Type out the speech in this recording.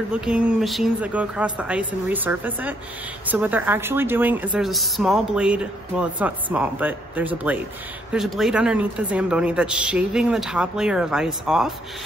Looking machines that go across the ice and resurface it. So what they're actually doing is there's a small blade. Well, it's not small, but there's a blade. There's a blade underneath the Zamboni that's shaving the top layer of ice off.